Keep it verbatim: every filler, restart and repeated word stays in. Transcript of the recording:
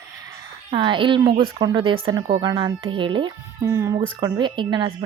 ಇಲ್ಲಿ ಮುಗಿಸ್ಕೊಂಡು ದೇವಸ್ಥಾನಕ್ಕೆ ಹೋಗೋಣ ಅಂತ ಹೇಳಿ ಮುಗಿಸ್ಕೊಂಡ್ವಿ. ಈಗ ನನ್ನ ಹಸ್ಬೆಂಡ್.